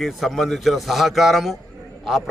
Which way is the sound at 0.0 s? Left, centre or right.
Centre.